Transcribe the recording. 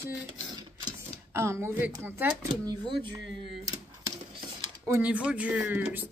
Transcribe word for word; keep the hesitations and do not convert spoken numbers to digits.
Un mauvais contact au niveau du, au niveau du,